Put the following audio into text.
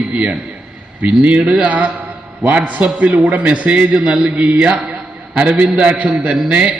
പിന്നീട് ആ വാട്സപ്പിലൂടെ മെസ്സേജ് നൽകിയ അരവിന്ദാക്ഷൻ തന്നെ.